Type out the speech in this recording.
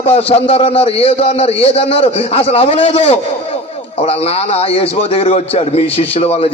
సందర్ అన్నారు, ఏదో అన్నారు, ఏదన్నారు, అసలు అవ్వలేదు. అప్పుడు వాళ్ళ నాన్న యేసుబాబు దగ్గరికి వచ్చాడు, మీ శిష్యుల వల్ల.